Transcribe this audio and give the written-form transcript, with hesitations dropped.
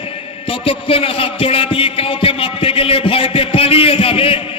ততক্ষণ হাত জোড়া দিয়ে কাউকে মারতে গেলে ভয়তে পালিয়ে যাবে।